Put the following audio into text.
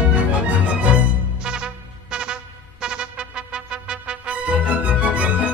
(no speech)